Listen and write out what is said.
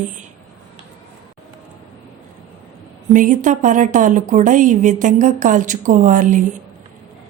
మిగతా పరాటాలు కూడా ఈ విధంగా కాల్చుకోవాలి.